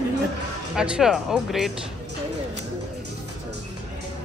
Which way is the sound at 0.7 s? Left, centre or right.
Centre.